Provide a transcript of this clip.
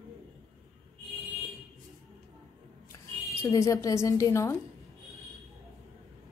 So these are present in all.